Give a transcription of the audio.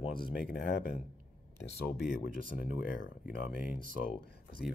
Ones is making it happen, then so be it. We're just in a new era. You know what I mean? So, because even